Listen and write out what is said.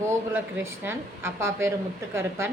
கோகுலகிருஷ்ணன், அப்பா பேர் முத்துக்கருப்பன்.